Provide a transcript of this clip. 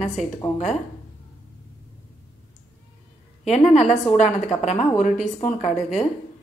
சேர்த்துக்கோங்க. எண்ணெய் நல்லா சூடானதுக்கப்புறமா 1 டீஸ்பூன் கடுகு,